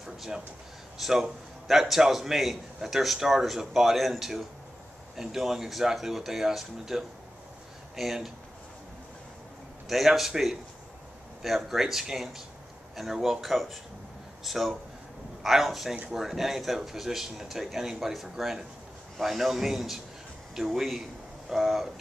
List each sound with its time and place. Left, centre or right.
0.0 s a man's voice: centre
9.8 s a man's voice: centre